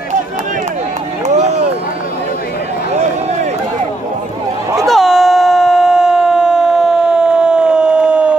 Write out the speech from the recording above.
E gol!